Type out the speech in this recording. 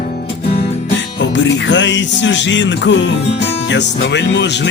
Оберігай цю жінку, ясновельможний.